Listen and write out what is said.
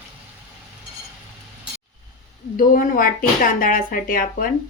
2 वाटी तांदळासाठी आपण.